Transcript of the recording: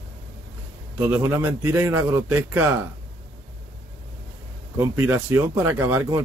Todo es una mentira y una grotesca conspiración para acabar con el